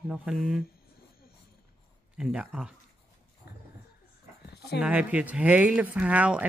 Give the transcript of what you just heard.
Nog een. En de A. En dan heb je het hele verhaal.